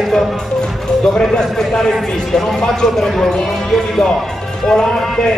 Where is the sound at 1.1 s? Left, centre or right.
Left.